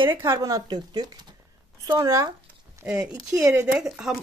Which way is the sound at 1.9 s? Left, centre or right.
Right.